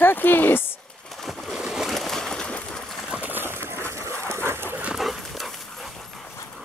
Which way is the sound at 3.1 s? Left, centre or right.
Right.